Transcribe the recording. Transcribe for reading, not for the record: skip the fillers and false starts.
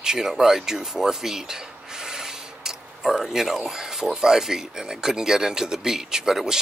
You know, probably drew 4 feet or, you know, 4 or 5 feet, and I couldn't get into the beach, but it was